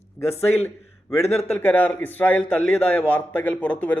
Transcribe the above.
ഗസയിൽ വെടിനിർത്തൽ കരാർ ഇസ്രായേൽ തള്ളിയതായ വാർത്തകൾ പുറത്തു.